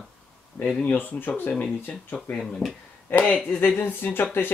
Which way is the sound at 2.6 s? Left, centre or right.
Left.